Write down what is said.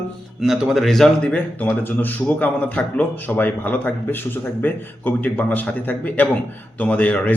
তোমাদের রেজাল্ট দিবে। তোমাদের জন্য শুভকামনা থাকলো। সবাই ভালো থাকবে, সুস্থ থাকবে, কবিরটেক বাংলার সাথে থাকবে এবং তোমাদের।